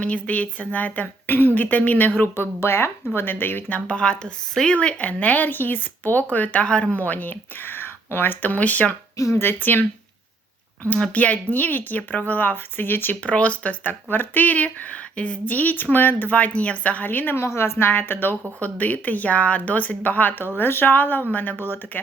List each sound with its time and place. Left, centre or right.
0.0 s a woman's voice: left
3.8 s speech: left
6.9 s a woman's voice: left
9.1 s speech: left
9.4 s a woman's voice: left
10.9 s a woman's voice: left
13.2 s speech: left
14.1 s a woman's voice: left
17.3 s a woman's voice: left
18.6 s a woman's voice: left